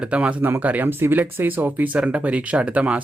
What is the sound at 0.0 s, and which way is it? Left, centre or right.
Speech, right.